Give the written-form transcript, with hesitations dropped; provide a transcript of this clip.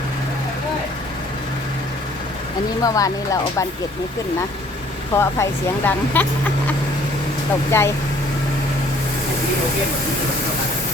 อันนี้เมื่อวานนี้เราเอาบานเกล็ดนี้ขึ้นนะ ขออภัยเสียงดัง ตกใจ โอเคหมดที่